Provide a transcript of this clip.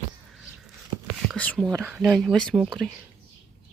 Кошмар. Глянь, весь мокрий.